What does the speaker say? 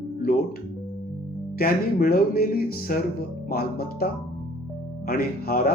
लोट, त्यांनी मिळवलेली सर्व मालमत्ता आणि हारा.